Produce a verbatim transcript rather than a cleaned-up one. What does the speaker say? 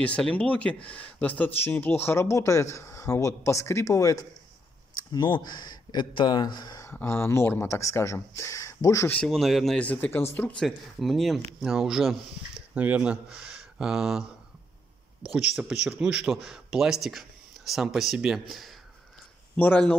Сайлентблоки, достаточно неплохо работает, вот, поскрипывает, но это а, норма, так скажем. Больше всего, наверное, из этой конструкции мне а, уже, наверное, а, хочется подчеркнуть, что пластик сам по себе морально.